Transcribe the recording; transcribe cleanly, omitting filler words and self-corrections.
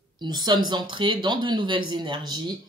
Nous sommes entrés dans de nouvelles énergies.